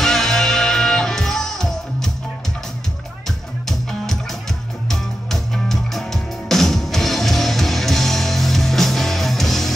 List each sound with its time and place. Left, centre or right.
0.0 s music: centre
3.3 s music: centre